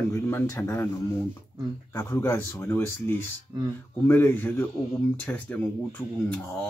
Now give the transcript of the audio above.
Manithandana nomuntu, kakhulukazi wena wesilisa, kumele nje ke ukumteste ngokuthi ukungcola.